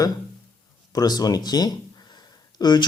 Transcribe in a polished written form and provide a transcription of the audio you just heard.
Burası 12. IC.